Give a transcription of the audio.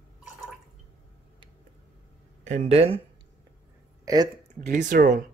And then add glycerol.